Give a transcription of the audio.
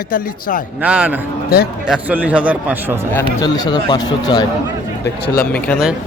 45 চাই। না না, 41,500। 41,500 চাই। দেখছিলাম এখানে।